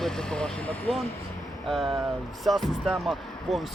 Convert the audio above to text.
Хороший наклон. Вся система повністю.